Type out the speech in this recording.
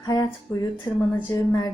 Hayat boyu tırmanacağı.